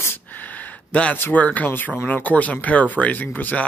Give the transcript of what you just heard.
That's where it comes from. And of course, I'm paraphrasing because